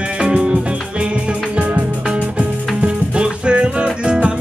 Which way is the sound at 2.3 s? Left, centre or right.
Right.